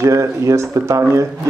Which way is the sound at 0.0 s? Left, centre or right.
Right.